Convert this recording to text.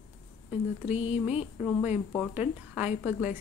இந்த த்ரீயுமே ரொம்ப important. Hyper.